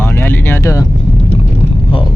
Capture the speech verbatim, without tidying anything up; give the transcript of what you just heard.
Ha, ni alik ni ada. Oh.